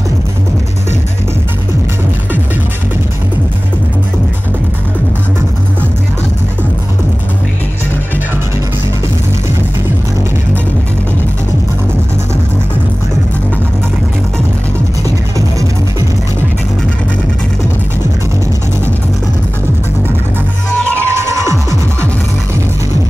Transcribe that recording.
(no speech)